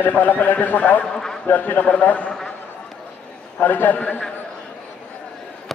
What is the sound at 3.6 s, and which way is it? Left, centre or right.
Speech, left.